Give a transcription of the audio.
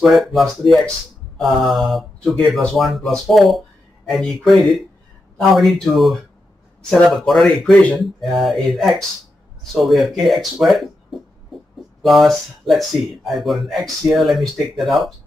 Squared plus 3x, 2k plus 1 plus 4, and you equate it. Now we need to set up a quadratic equation in x. So we have kx squared plus, let's see, I've got an x here, let me take that out.